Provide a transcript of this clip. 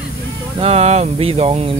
No, un bidón.